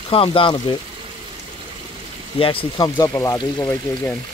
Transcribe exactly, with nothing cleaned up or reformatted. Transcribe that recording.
Calm down a bit. He actually comes up a lot. There you go right there again.